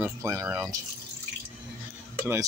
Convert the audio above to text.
Enough playing around. Tonight's